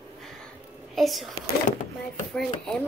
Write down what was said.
Hey, so my friend Emma.